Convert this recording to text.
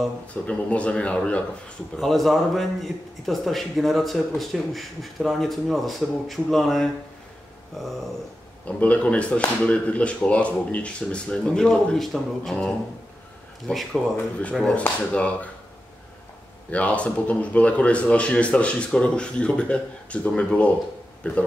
Celkem omlazený nároďák a super. Ale zároveň i ta starší generace prostě už která něco měla za sebou, čudla ne. Tam byl jako nejstarší byli tyhle školář, Vognič si myslím. Míla Vognič tam byl určitě. Ano. Z Vyškova, Vyškova, přesně tak. Já jsem potom už byl jako další nejstarší skoro už v té době, přitom mi bylo